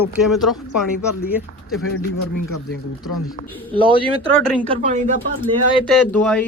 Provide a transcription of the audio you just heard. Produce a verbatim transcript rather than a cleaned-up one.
اوکے مترو، پانی بھر لئیے تے فیر ڈیورمنگ کردے آ کبوتراں دی۔ لو جی مترو، ڈرنکر پانی دا بھر لیا اے تے دوائی۔